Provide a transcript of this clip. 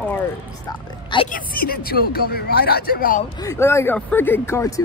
Or stop it. I can see the drool coming right out your mouth. Look like a freaking cartoon.